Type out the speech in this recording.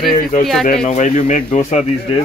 Is also there now. While you make dosa these days.